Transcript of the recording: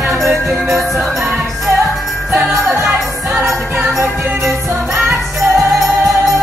Camera, give me some action. Turn on the lights, start up the camera, give me some action.